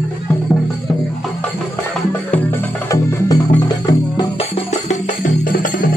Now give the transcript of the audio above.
(no speech)